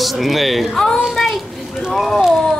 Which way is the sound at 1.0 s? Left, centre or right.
Centre.